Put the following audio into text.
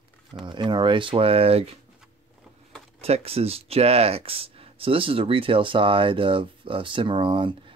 NRA swag, Texas Jacks. So this is the retail side of Cimarron.